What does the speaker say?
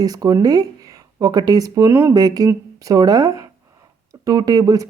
తీసుకోండి. 1 tea spoon baking soda, 2 table.